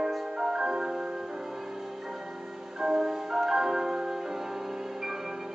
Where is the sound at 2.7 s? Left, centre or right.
Centre.